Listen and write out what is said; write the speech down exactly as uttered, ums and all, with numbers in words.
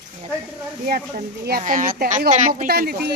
ఈ అత్తంది, ఈ అత్తంది, ఇగో మొక్కుతాంది.